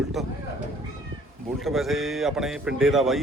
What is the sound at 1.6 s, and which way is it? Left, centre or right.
Speech, centre.